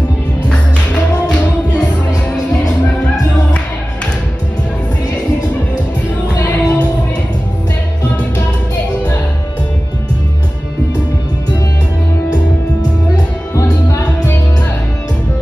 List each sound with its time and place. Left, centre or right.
6.4 s music: centre